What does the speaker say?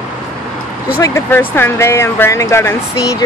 Just like the first time Veah and Brandon got on Siege.